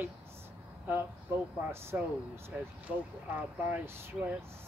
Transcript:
Up both our souls as both our bodies sweats.